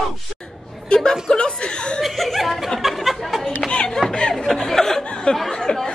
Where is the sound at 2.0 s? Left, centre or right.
Centre.